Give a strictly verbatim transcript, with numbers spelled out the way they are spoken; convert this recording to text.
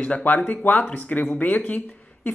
Dá quarenta e quatro, escrevo bem aqui. E